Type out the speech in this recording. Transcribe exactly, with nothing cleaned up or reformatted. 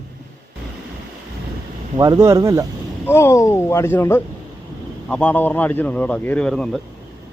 വലുത് വരുന്നില്ല. ഓ, അടിച്ചിട്ടുണ്ട്. അപ്പോൾ അവിടെ ഒരെണ്ണം അടിച്ചിട്ടുണ്ട് കേട്ടോ, കയറി വരുന്നുണ്ട്.